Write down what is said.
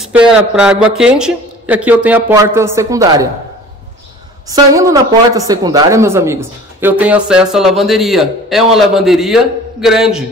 Espera para água quente e aqui eu tenho a porta secundária. Saindo na porta secundária, meus amigos, eu tenho acesso à lavanderia. É uma lavanderia grande.